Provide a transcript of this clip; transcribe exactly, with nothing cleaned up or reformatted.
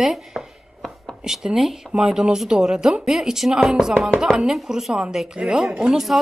Ve işte ne? Maydanozu doğradım. Ve içine aynı zamanda annem kuru soğan da ekliyor. Evet, evet. Onu.